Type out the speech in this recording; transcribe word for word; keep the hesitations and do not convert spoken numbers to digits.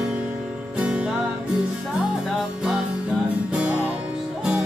Tak bisa dapatkan kau.